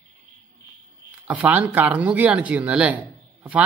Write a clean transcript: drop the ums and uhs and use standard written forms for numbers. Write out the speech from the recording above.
ആ ഫാൻ കറങ്ങുകയാണ് ചെയ്യുന്നത് അല്ലേ? ഫാൻ.